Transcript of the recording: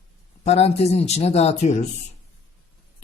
Parantezin içine dağıtıyoruz.